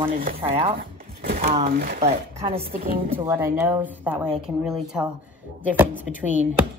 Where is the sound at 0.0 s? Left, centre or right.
Right.